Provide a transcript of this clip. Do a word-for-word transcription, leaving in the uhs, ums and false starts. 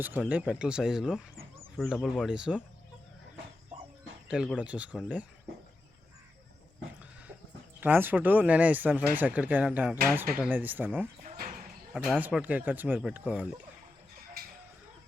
చూసుకోండి పెట్టల సైజులు, full double bodies. Tile కూడా చూసుకోండి. ట్రాన్స్పోర్టు నేనే ఇస్తాను ఫ్రెండ్స్, ఎక్కడికైనా ట్రాన్స్పోర్ట్ అనేది ఇస్తాను. ఆ ట్రాన్స్పోర్ట్కి ఖర్చు మీరు పెట్టుకోవాలి.